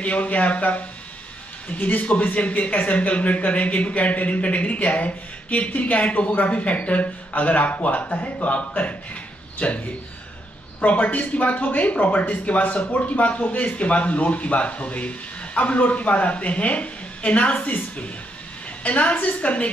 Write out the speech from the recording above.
K1 क्या है आपका, कि रिस्क कोएफिशिएंट कैसे हम कैलकुलेट कर रहे हैं, K2 क्या है, टेरेन कैटेगरी क्या है, K3 क्या है, टोपोग्राफी फैक्टर। अगर आपको आता है तो आप करेक्ट हैं। चलिए प्रॉपर्टीज की बात हो गई, प्रॉपर्टीज के बाद सपोर्ट की बात हो गई, इसके बाद लोड की बात हो गई। अब लोड के बाद आते हैं एनालिसिस पे। एनालिसिस करने।